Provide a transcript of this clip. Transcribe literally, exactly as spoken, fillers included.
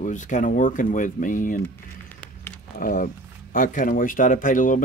Was kind of working with me, and uh, I kind of wished I'd have paid a little bit.